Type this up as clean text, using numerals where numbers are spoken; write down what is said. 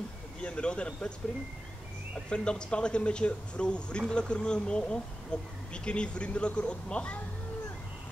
Die inderdaad in een put springen. Ik vind dat we het spelletje een beetje vrouwvriendelijker mogen maken. Ook bikini-vriendelijker, als het mag.